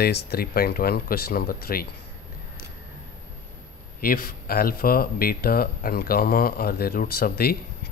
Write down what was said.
Is 3.1, question number 3. If alpha, beta and gamma are the roots of the